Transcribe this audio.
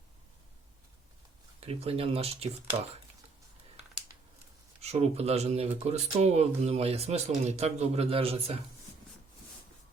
Кріплення на штифтах. Шурупи навіть не використовував, бо немає смислу, вони і так добре держаться.